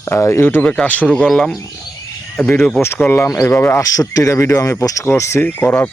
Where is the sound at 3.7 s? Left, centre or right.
Left.